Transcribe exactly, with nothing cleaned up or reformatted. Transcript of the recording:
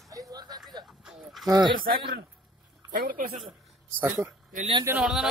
ಹಾಂ, ಸಾಕು. ಎಲ್ಲಿ ಹೊಡೆದ.